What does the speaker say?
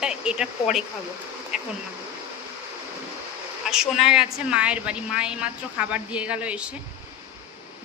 এটা পরে খাবো, এখন না। আর শোনা গেছে মায়ের বাড়ি, মা এইমাত্র খাবার দিয়ে গেল এসে।